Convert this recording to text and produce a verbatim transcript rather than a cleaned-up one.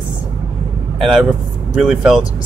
And I really felt.